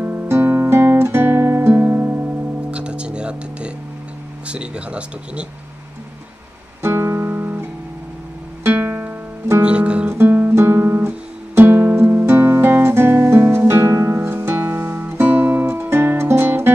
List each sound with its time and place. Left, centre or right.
0.0 s guitar: right
1.7 s music: right
2.7 s music: centre
4.5 s speech: centre
6.8 s music: right
8.7 s music: right
9.6 s guitar: centre
10.2 s guitar: right